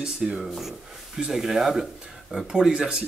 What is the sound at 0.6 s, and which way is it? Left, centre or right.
Speech, centre.